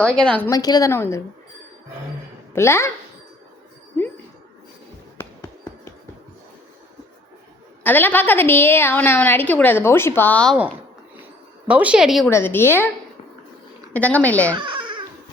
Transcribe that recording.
Okay தான், சும்மா கீழே தானே விழுந்துருக்கு பிள்ளை. அதெல்லாம் பார்க்காதடி, அவனை அடிக்கக்கூடாது. பௌஷி பாவம், பௌஷி அடிக்கக்கூடாதுடி. தங்கமயிலே.